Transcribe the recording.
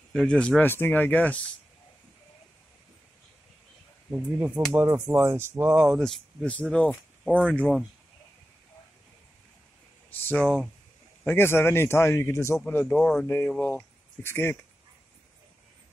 They're just resting, I guess. The beautiful butterflies. Wow, this little orange one. So, I guess at any time you can just open the door and they will escape.